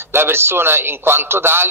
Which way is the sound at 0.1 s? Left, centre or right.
Right.